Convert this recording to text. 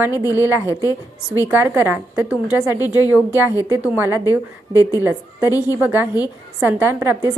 दिलेलं आहे ते स्वीकार करा, तर तुमच्यासाठी जे योग्य आहे ते तुम्हाला देव देतीलच. तरीही बघा, ही संतान प्राप्तीसाठी.